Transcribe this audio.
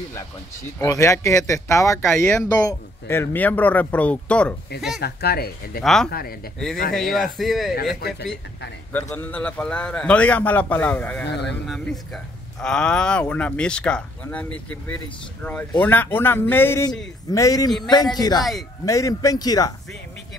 La conchita. O sea que se te estaba cayendo el miembro reproductor. El descascare, el descascare, el descascare. Y dije yo así, es que perdonando la palabra. No digas mala palabra. Sí, agarré una misca. Ah, una misca. Una Mickey Una made in Penquira. Made in Penquira. Sí, Mickey.